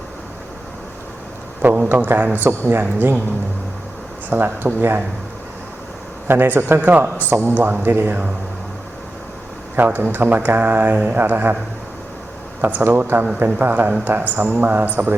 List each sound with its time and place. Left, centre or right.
1.6 s a man's voice: right
4.3 s speech: right
6.2 s speech: right
9.7 s speech: right
12.6 s a man's voice: right